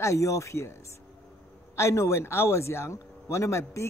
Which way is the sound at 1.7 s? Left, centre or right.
Left.